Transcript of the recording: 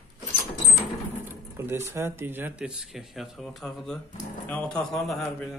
Burada isə digər detski yataq otağıdır. Yəni otaqların da hər birinin.